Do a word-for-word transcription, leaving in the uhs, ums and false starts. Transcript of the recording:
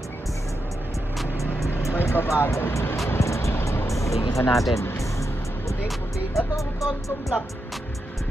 May babago. Ito yung isa natin. Puti, puti. Ito, ito, ito, black.